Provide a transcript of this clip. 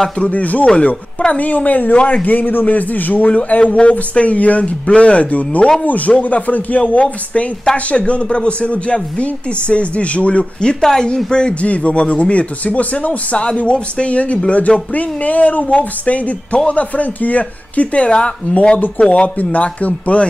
De julho. Para mim, o melhor game do mês de julho é Wolfenstein Youngblood. O novo jogo da franquia Wolfenstein tá chegando para você no dia 26 de julho e tá imperdível, meu amigo Mito. Se você não sabe, Wolfenstein Youngblood é o primeiro Wolfenstein de toda a franquia que terá modo co-op na campanha.